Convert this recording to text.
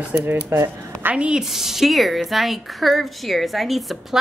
Scissors, but I need shears. I need curved shears. I need supplies.